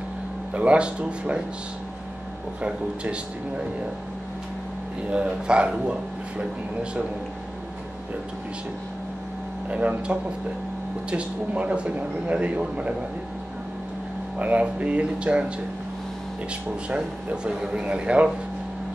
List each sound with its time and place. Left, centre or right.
0.6 s speech: right
2.6 s a man's voice: centre
5.1 s a man's voice: centre
9.7 s speech: right
14.4 s speech: right
16.9 s a man's voice: centre